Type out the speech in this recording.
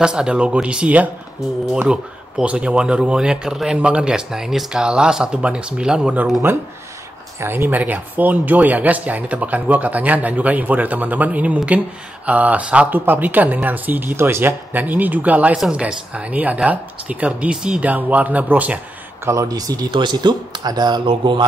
Ada logo DC ya. Waduh, posenya Wonder Woman-nya keren banget guys. Nah, ini skala 1:9 Wonder Woman. Ya, ini mereknya Fondjoy ya guys. Ya, ini tebakan gua katanya, dan juga info dari teman-teman, ini mungkin satu pabrikan dengan CD Toys ya. Dan ini juga license guys. Nah, ini ada stiker DC dan Warner Bros-nya. Kalau di CD Toys itu ada logo.